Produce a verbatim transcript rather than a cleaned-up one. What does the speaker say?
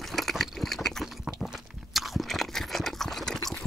(no speech)